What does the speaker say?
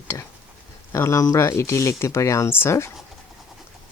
তাহলে আমরা এটি লিখতে পারি আনসার।